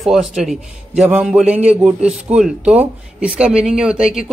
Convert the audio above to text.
For study. जब हम बोलेंगे go to school तो इसका मीनिंग ये होता है कि।